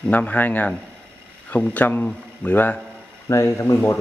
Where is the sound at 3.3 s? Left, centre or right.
Left.